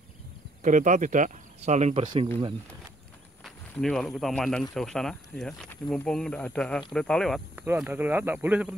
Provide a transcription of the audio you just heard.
kereta tidak saling bersinggungan. Ini kalau kita mandang jauh sana ya, ini mumpung tidak ada kereta lewat, kalau ada kereta tidak boleh seperti.